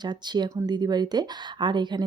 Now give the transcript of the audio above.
যাচ্ছি এখন দিদি বাড়িতে। আর এখানে।